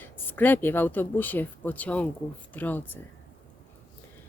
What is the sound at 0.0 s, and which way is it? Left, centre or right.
Speech, centre.